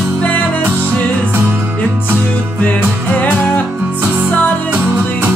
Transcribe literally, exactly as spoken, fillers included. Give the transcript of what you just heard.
Vanishes into thin air so suddenly.